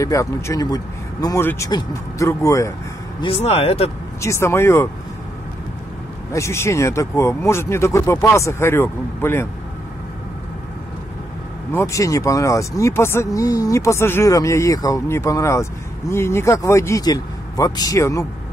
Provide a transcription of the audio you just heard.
Ребят, ну что-нибудь, ну может что-нибудь другое. Не знаю, это чисто мое ощущение такое. Может, мне такой попался хорек, блин. Ну вообще не понравилось. Ни пассажирам я ехал, не понравилось. Ни как водитель. Вообще, ну.